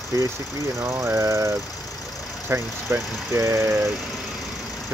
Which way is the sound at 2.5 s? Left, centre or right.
Right.